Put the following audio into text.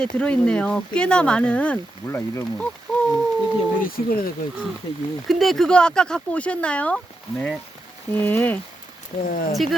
들어있네요. 꽤나 많은. 몰라 이름은. 이게 우리 시골에서 그 진택이. 근데 그거 아까 갖고 오셨나요? 네. 예. 자, 지금.